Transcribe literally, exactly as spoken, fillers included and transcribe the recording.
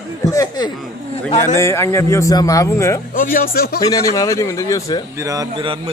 जोंनिया नै आंनिया बियावसोआ मा बुङो? औ बियावसो। फैनानै माबायदि मोनदों बियावसो? बिराद बिराद।